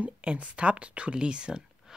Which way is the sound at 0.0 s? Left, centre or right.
Right.